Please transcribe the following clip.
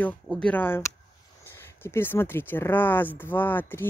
Убираю. Теперь смотрите. Раз, два, три.